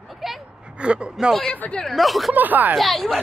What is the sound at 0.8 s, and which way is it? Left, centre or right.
Speech, right.